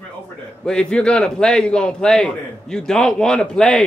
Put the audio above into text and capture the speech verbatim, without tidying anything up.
Over that. But if you're gonna play, you're gonna play. You don't want to play.